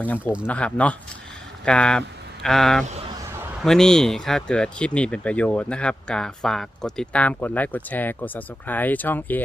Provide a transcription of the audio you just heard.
อย่างผมเนาะครับเนาะ กา เมื่อนี้ถ้าเกิดคลิปนี้เป็นประโยชน์นะครับกาฝากกดติดตามกดไลค์กดแชร์กด Subscribe ช่อง A.